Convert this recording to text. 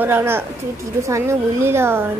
Orang nak tidur sana boleh lah.